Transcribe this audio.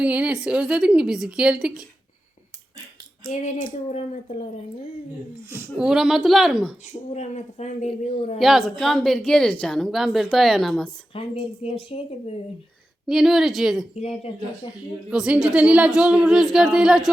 Enes özledin ki bizi, geldik. Evine de uğramadılar ana. Uğramadılar mı? Uğramadı, Kamber bir uğradı. Yazık, Gamber gelir canım. Gamber dayanamaz. Kamber gelseydi böyle. Niye ne öğreneceydin? İlaç atacak. Kız inciden ilaç olur mu? Rüzgarda ilaç.